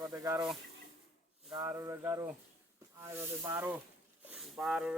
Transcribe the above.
Bade Garo, Garo re Garo, ai bade Baro, Baro.